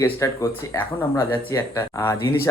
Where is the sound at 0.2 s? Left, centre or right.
Centre.